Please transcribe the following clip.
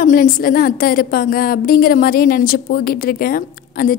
ஆம்புலன்ஸில் தான் அத்தா இருப்பாங்க அப்படிங்கிற மாதிரியே நினச்சி போய்கிட்டு இருக்கேன். அந்த